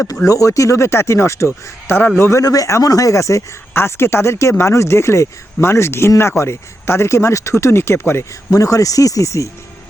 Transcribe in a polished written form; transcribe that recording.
অতি লোভে তাঁতি নষ্ট। তারা লোভে লোভে এমন হয়ে গেছে, আজকে তাদেরকে মানুষ দেখলে মানুষ ঘৃণা করে, তাদেরকে মানুষ থুতু নিক্ষেপ করে, মনে করে C C C.